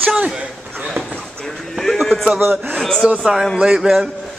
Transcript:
Johnny! What's up, brother? So sorry I'm late, man.